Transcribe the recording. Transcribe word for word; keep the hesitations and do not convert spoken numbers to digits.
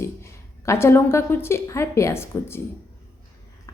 কাঁচা লঙ্কা কুচি আর পেঁয়াজ কুচি।